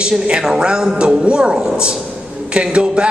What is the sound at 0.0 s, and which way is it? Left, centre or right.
A man's voice, centre.